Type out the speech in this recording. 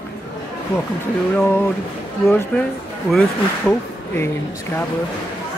Welcome to the old Worsley pub in Scarborough.